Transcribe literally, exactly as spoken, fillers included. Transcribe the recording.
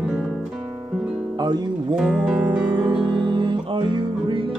Are you warm? Are you real?